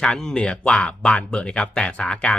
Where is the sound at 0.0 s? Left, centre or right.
Centre.